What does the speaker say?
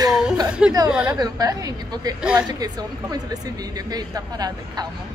Então vale a pena o perrengue, porque eu acho que esse é o único momento desse vídeo que a gente tá parada e calma.